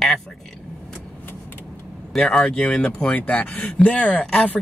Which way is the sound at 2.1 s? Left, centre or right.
Centre.